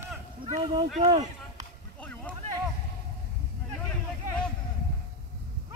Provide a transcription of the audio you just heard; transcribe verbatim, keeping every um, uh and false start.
Goeie bal, Walter!